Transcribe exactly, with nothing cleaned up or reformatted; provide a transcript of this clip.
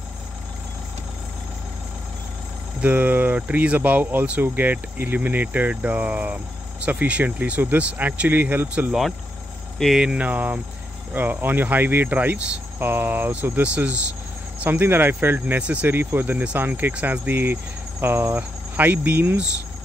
The trees above also get illuminated uh, sufficiently. So this actually helps a lot in um, uh, on your highway drives. Uh, so this is something that I felt necessary for the Nissan Kicks, as the uh, high beams.